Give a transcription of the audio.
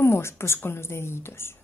Pues con los deditos.